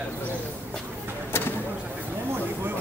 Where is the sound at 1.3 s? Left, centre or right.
Left.